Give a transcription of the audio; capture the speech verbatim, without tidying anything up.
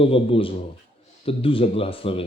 Слова Божого, то дуже благословенно.